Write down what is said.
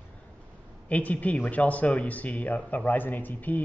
ATP, which also you see a rise in ATP.